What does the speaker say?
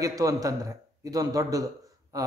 ಆಗಿತ್ತು ಅಂತಂದರೆ ಇದೊಂದು ದೊಡ್ಡದು.